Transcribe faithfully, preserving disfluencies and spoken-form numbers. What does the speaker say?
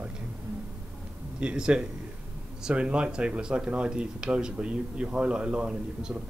Liking. Is it, so in Light Table, it's like an I D E for Clojure, but you, you highlight a line and you can sort of